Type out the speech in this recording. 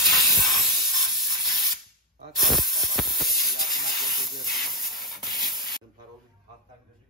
Bak yakına geçeceğiz. Zımpara olmuş, alttan gözüküyor.